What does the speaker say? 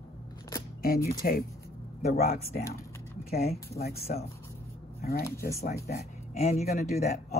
And you tape the rocks down, okay, like so. All right, just like that. And you're going to do that.